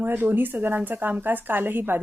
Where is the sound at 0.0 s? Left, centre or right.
Right.